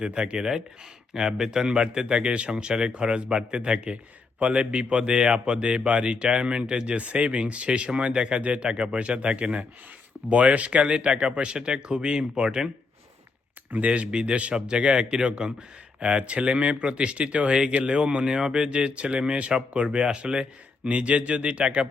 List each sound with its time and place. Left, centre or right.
0.0 s speech: right
13.7 s speech: right
13.9 s speech: right